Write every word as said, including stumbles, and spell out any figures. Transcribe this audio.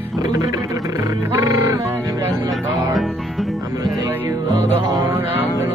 Home and you ride in my car. I'm gonna take you blow the horn. I'm gonna.